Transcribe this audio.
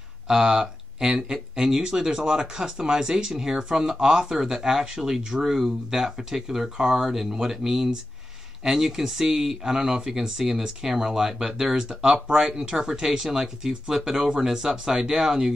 And usually there's a lot of customization here from the author that actually drew that particular card and what it means. And you can see, I don't know if you can see in this camera light, but there's the upright interpretation. Like if you flip it over and it's upside down, you